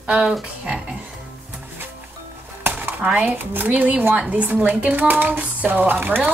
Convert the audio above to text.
Okay. I really want these Lincoln Logs, so I'm really